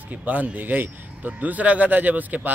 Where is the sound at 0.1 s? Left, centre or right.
Right.